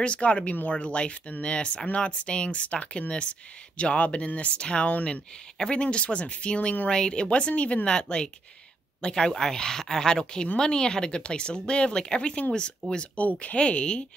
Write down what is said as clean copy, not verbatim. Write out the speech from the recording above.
There's got to be more to life than this. I'm not staying stuck in this job and in this town, and everything just wasn't feeling right. It wasn't even that like I had okay money. I had a good place to live. Like everything was okay.